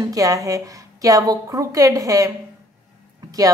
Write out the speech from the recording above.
क्या है, क्या वो क्रुकेड है, क्या।